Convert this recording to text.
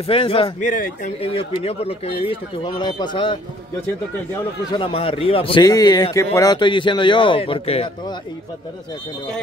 Defensa. Yo, mire, en mi opinión, por lo que he visto, que jugamos la vez pasada, yo siento que el diablo funciona más arriba. Sí, es que por eso estoy diciendo yo, porque... Toda, y Pantera se defiende.